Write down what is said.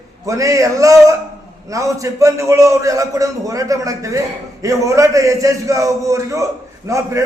ಕೊನೆ ಎಲ್ಲ ನಾವು ಸಿಬ್ಬಂದಿಗಳು ಅವರು ಎಲ್ಲ ಕೂಡ ಒಂದು ಹೋರಾಟ ಮಾಡಾಕ್ತೇವೆ. ಈ ಹೋರಾಟ ಯಶಸ್ವಿ ಆಗುವವರೆಗೂ ನಾವು.